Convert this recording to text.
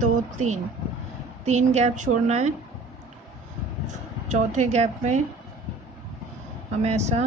2 3, 3 gap छोड़ना है। चौथे गैप में हम ऐसा।